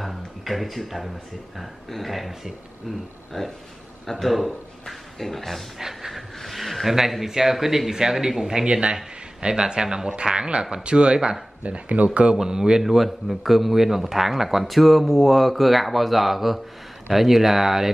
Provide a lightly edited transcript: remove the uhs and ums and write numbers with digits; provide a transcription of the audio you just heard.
1ヶ月食べません。買いません。うん、はい。あと、 Hôm nay thì mình sẽ quyết định mình sẽ đi cùng thanh niên này. Đấy, bạn xem là một tháng là còn chưa ấy bạn. Đây này, cái nồi cơm còn nguyên luôn, nồi cơm nguyên mà một tháng là còn chưa mua cưa gạo bao giờ cơ. Đấy, như là đấy.